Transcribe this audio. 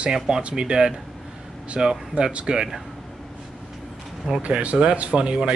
Amp wants me dead. So that's good. Okay, so that's funny. When I